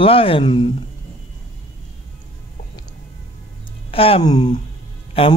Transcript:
Lion. M. M.